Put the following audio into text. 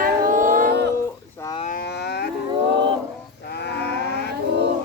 สาธุ สาธุ